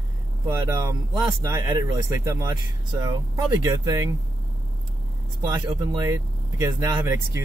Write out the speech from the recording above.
But last night I didn't really sleep that much, so probably a good thing Splash opened late, because now I have an excuse.